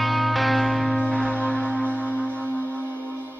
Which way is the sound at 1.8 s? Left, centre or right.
Left.